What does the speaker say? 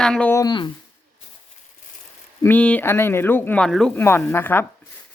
นางรม มีอะไรเนี่ยลูกหม่อนลูกหม่อนนะครับ